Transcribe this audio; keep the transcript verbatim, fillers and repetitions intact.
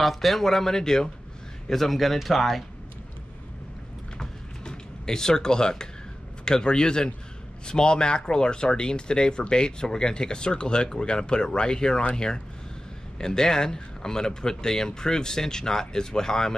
Off. Then what I'm gonna do is I'm gonna tie a circle hook, because we're using small mackerel or sardines today for bait. So we're gonna take a circle hook, we're gonna put it right here on here. And then I'm gonna put the improved cinch knot is what how I'm